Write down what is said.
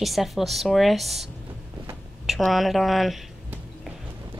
Pachycephalosaurus, Pteranodon.